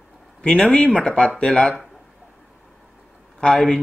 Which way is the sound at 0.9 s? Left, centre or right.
Centre.